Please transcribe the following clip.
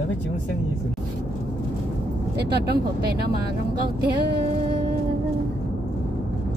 Để tao trong hộp bè nó mà trong câu thế.